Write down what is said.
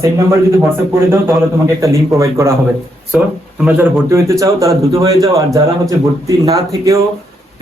Same number যদি WhatsApp করে দাও, তাহলে তোমাকে একটা লিঙ্ক প্রোভাইড করা হবে। সো তোমরা যারা ভর্তি হতে চাও, তারা দ্রুত হয়ে যাও। আর যারা হচ্ছে ভর্তি না থেকেও